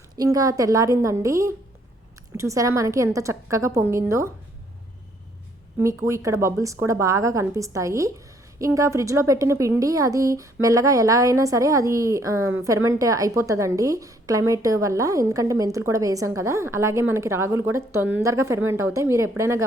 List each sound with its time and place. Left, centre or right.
0.2 s a woman's voice: centre
5.8 s a woman's voice: centre